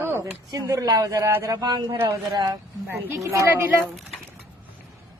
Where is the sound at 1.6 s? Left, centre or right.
Right.